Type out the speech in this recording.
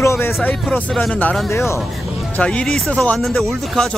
유럽의 사이프러스라는 나라인데요. 자, 일이 있어서 왔는데 올드카.